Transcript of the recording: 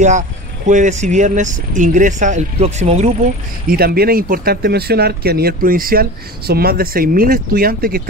Jueves y viernes ingresa el próximo grupo, y también es importante mencionar que a nivel provincial son más de 6.000 estudiantes que están.